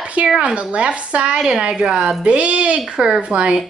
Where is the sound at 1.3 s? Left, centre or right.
Centre.